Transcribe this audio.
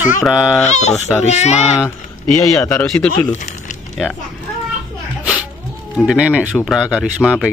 Supra terus Karisma. Iya, taruh situ dulu ya. Intinya nek Supra, Karisma,